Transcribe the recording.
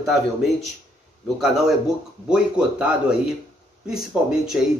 Lamentavelmente, meu canal é boicotado aí, principalmente aí.